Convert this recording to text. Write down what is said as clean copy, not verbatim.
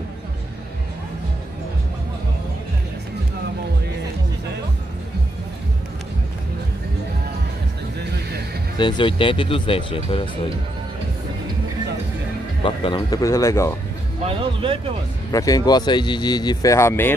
280 e 200, gente, olha só aí. Bacana, muita coisa legal. Pra quem gosta aí de ferramenta.